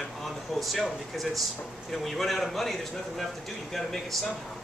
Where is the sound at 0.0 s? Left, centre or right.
Centre.